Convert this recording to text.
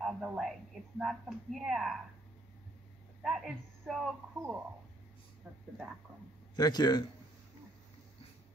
Of the leg. It's not, yeah. That is so cool. That's the back one. Thank you.